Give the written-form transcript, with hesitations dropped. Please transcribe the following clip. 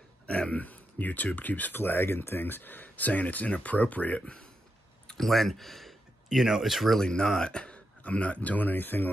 And YouTube keeps flagging things, saying it's inappropriate when, you know, it's really not. I'm not doing anything.